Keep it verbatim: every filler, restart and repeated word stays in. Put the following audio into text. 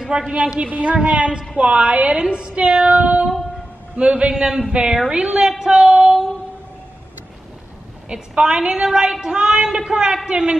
Working on keeping her hands quiet and still, moving them very little. It's finding the right time to correct him and